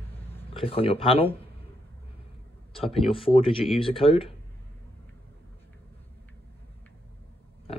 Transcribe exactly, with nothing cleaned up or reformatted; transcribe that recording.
Click on your panel, type in your four digit user code, and